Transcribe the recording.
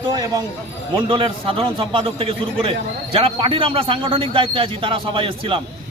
এবং মণ্ডলের সাধারণ সম্পাদক থেকে শুরু করে যারা পার্টির আমরা সাংগঠনিক দায়িত্বে আছি তারা সবাই এসেছিলাম।